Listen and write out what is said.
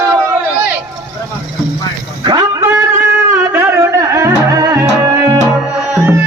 खांबाला धरून.